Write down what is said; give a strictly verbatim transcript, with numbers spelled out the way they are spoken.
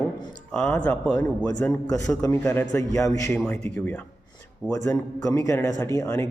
आज आपण वजन कसं कमी करायचं याविषयी माहिती घेऊया. वजन कमी करण्यासाठी अनेक.